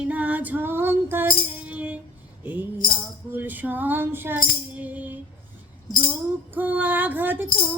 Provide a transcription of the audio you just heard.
না ঝঙ্কারে এই অকুল সংসারে, দুঃখ আঘাত।